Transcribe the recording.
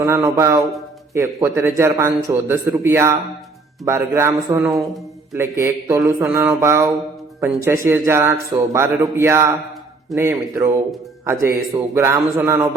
સોનાનો ભાવ 71,510 રૂપિયા. 12 ગ્રામ સોનું એટલે કે 1 તોલું સોનાનો ભાવ 85,812 રૂપિયા. ને મિત્રો, આજે 100 ગ્રામ સોનાનો